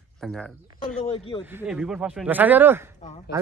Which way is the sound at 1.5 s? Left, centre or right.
Centre.